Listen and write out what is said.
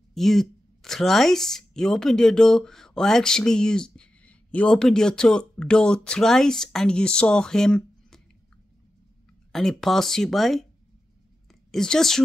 You thrice, you opened your door, or actually you opened your door thrice and you saw him and he passed you by. It's just.